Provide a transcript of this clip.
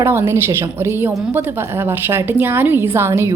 അവിടെ വന്നതിന് ശേഷം ഒരു ഈ 9 വർഷമായിട്ട് ഞാനും ഈ സാധനം.